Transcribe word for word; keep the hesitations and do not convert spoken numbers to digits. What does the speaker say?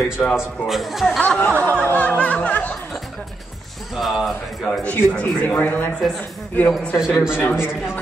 Child support. Uh, thank God I didn't She was teasing, right, Alexis? You don't start the rumor mill here.